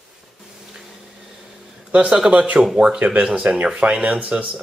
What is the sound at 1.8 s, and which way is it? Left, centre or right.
A man's voice, right.